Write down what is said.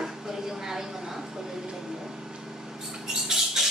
Kori jing na ring kono, kori jing.